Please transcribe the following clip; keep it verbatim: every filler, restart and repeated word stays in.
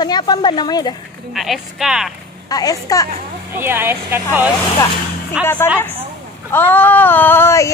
Ini apa Mbak namanya dah? A S K. A S K. Iya, A S K Kos. A S K. Singkatannya? Oh, iya.